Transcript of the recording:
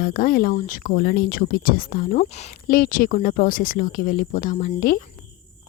ఎలా ఉంచుకోవాలో నేను చూపించేస్తాను. లేట్ చేయకుండా ప్రాసెస్లోకి వెళ్ళిపోదామండి.